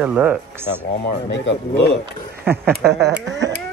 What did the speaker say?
Looks. That Walmart makeup look.